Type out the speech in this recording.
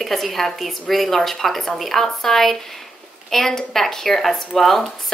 Because you have these really large pockets on the outside and back here as well.